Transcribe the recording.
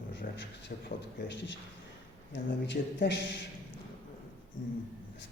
Rzecz chcę podkreślić, mianowicie też.